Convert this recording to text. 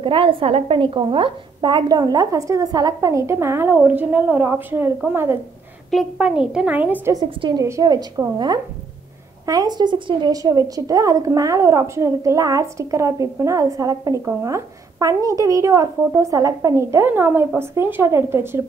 அதை செலக்ட் பண்ணிக்கோங்க. பேக்ரவுண்டில் ஃபஸ்ட்டு இதை செலக்ட் பண்ணிவிட்டு மேலே ஒரிஜினல் ஒரு ஆப்ஷன் இருக்கும், அதை கிளிக் பண்ணிவிட்டு 9:16 ரேஷியோ வச்சுக்கோங்க. 9:16 ரேஷியோ வச்சுட்டு அதுக்கு மேலே ஒரு ஆப்ஷன் இருக்குல்ல, add sticker R பிப்புன்னு, அதை செலக்ட் பண்ணிக்கோங்க. பண்ணிவிட்டு video R photo select பண்ணிவிட்டு நாம் இப்போ ஸ்க்ரீன்ஷாட் எடுத்து வச்சுருப்போம்.